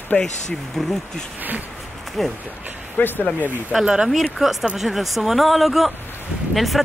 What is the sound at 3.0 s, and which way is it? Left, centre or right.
Speech, left.